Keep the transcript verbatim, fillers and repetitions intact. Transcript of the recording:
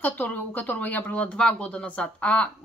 Который, у которого я брала два года назад, а